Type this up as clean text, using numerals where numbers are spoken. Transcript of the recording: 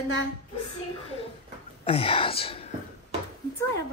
丹，不辛苦。哎呀，这。你坐呀。